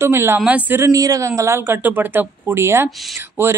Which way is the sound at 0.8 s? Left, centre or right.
Right.